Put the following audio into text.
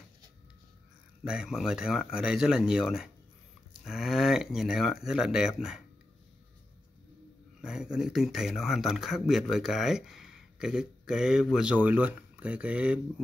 Đây mọi người thấy không ạ? Ở đây rất là nhiều này. Đấy, nhìn thấy không ạ? Rất là đẹp này. Đấy, có những tinh thể nó hoàn toàn khác biệt với cái vừa rồi luôn, cái.